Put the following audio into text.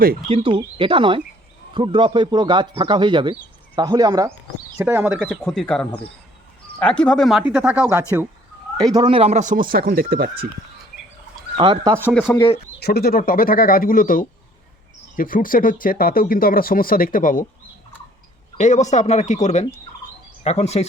কিন্তু এটা নয় ফ্রুট ড্রপ হয়ে পুরো গাছ ফাঁকা হয়ে যাবে, তাহলে আমরা সেটাই আমাদের কাছে ক্ষতির কারণ হবে। একইভাবে মাটিতে থাকাও গাছেও এই ধরনের আমরা সমস্যা এখন দেখতে পাচ্ছি। আর তার সঙ্গে সঙ্গে ছোটো ছোটো টবে থাকা গাছগুলোতেও যে ফ্রুট সেট হচ্ছে তাতেও কিন্তু আমরা সমস্যা দেখতে পাবো। এই অবস্থা আপনারা কি করবেন এখন সেই